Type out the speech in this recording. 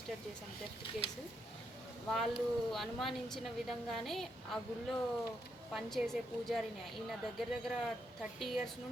Register చేసాం theft case. వాళ్ళు అనుమానించిన విధంగానే ఆ గుళ్ళో పనిచేసే పూజారిని, ఈయన దగ్గర దగ్గర 30 ఇయర్స్ నుండి.